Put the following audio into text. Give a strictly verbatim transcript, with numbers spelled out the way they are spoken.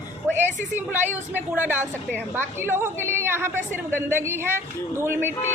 वो ए सी सी एम्प्लॉई उसमें कूड़ा डाल सकते हैं। बाकी लोगों के लिए यहाँ पे सिर्फ गंदगी है, धूल मिट्टी।